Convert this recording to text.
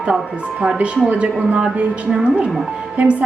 Aptal kız, kardeşim olacak o Nabi'ye hiç inanılır mı? Hem sen